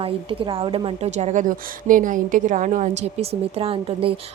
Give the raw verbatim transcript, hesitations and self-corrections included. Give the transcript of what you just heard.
ఆ ఇంటికి రావడం అంటూ జరగదు, నేను ఆ ఇంటికి రాను అని చెప్పి సుమిత్ర అంటుంది.